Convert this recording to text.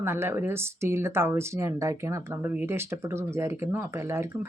നല്ല ഒരു സ്റ്റീലിന്റെ തവ വെച്ച് ഞാൻ ഉണ്ടാക്കിയാണ്. അപ്പോൾ നമ്മുടെ വീഡിയോ ഇഷ്ടപ്പെട്ടു എന്ന് വിചാരിക്കുന്നു. അപ്പോൾ എല്ലാവർക്കും.